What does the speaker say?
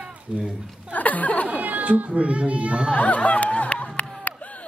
예. 쭉 그럴 예정입니다.